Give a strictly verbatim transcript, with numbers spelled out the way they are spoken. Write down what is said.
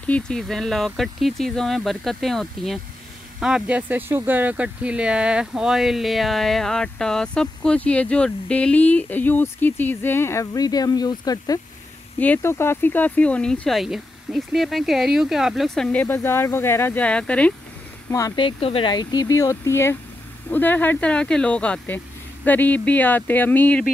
इकट्ठी चीज़ें लाओ, इकट्ठी चीज़ों में बरकतें होती हैं। आप जैसे शुगर इकट्ठी ले आए, ऑयल ले आए, आटा, सब कुछ, ये जो डेली यूज़ की चीज़ें हैं, एवरी डे हम यूज़ करते हैं, ये तो काफ़ी काफ़ी होनी चाहिए। इसलिए मैं कह रही हूँ कि आप लोग संडे बाज़ार वगैरह जाया करें, वहाँ पे एक तो वैरायटी भी होती है, उधर हर तरह के लोग आते हैं, गरीब भी आते हैं, अमीर भी।